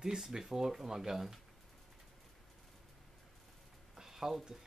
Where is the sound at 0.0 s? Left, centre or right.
Centre.